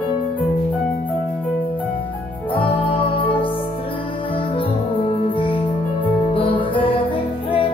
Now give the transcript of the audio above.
Ostry nóż, bochenek.